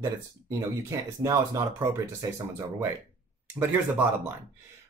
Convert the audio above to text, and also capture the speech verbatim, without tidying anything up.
That it's, you know, you can't, it's now it's not appropriate to say someone's overweight. But here's the bottom line.